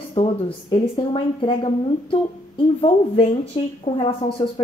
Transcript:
Todos, eles têm uma entrega muito envolvente com relação aos seus